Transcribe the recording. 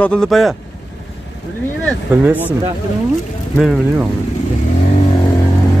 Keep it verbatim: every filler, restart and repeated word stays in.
Sotildi paya? Bilmaymiz. Bilmaysizmi? Men bilmayman uni.